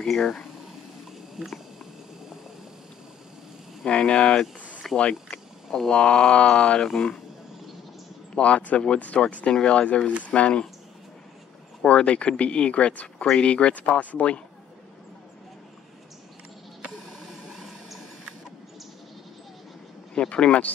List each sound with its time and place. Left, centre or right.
0.2 s speech: centre
3.8 s speech: centre
4.9 s speech: centre; by 6.9 s left
8.4 s speech: left
11.8 s speech: left
20.2 s speech: centre